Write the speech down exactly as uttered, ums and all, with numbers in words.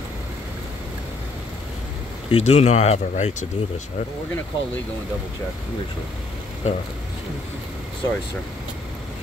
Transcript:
You do know I have a right to do this, right? Well, we're gonna call legal and double check. Make sure. All right. Sorry, sir.